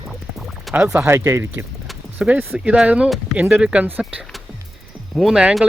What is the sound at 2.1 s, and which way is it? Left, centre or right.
Speech, right.